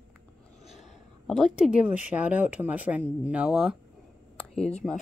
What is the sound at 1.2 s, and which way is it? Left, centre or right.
Speech, centre.